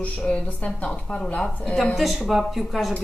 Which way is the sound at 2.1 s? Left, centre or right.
Centre.